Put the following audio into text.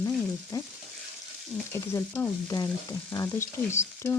ಇರುತ್ತೆ. ಇದು ಸ್ವಲ್ಪ ಉದ್ದ ಇರುತ್ತೆ. ಆದಷ್ಟು ಇಷ್ಟು.